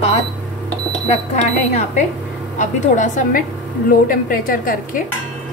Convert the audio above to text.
रखा है यहाँ पे। अभी थोड़ा सा मैं लो टेम्परेचर करके।